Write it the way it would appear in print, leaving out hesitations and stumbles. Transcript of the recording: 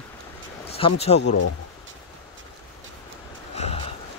삼척으로.